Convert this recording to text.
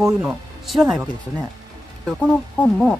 ういうの知らないわけですよね。だからこの本も。